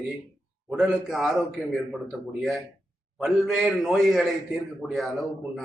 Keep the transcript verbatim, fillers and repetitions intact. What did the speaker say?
உடலுக்கு ஆரோக்கியம் ஏற்படுத்தக்கூடிய, பல்வேறு நோய்களை தீர்க்கக்கூடிய அளவுக்கு உண்டான.